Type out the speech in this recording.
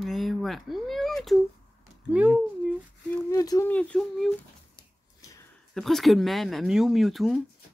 Et voilà. Mewtwo. Mew, Mew, Mew, Mewtwo, Mewtwo, Mew. C'est presque le même. Mew, Mewtwo.